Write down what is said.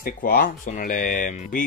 Queste qua sono le